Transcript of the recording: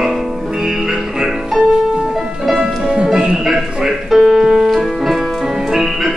1300, 1300, 1300.